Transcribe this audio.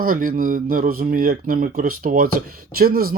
Взагалі не розуміє, як ними користуватися. Чи не знає.